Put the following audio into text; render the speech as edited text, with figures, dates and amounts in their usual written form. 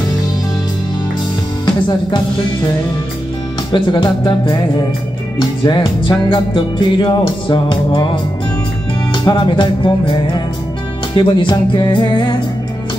햇살이 따뜻해, 외투가 답답해. 이젠 장갑도 필요 없어. 바람이 달콤해, 기분이 상쾌해.